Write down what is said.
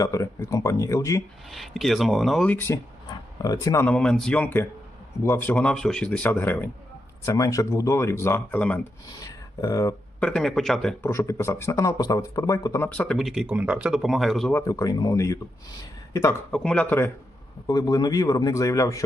Від компанії LG, які я замовив на OLX. Ціна на момент зйомки була всього-навсього 60 гривень. Це менше 2 доларів за елемент. Перед тим як почати, прошу підписатись на канал, поставити вподобайку та написати будь-який коментар. Це допомагає розвивати україномовний YouTube. І так, акумулятори, коли були нові, виробник заявляв, що